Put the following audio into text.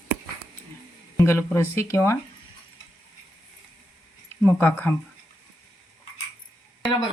Single crochet किंवा मुका खांब.